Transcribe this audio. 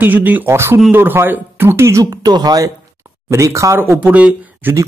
যদি অসুন্দর হয়, ত্রুটিযুক্ত হয়, রেখার ওপরে যদি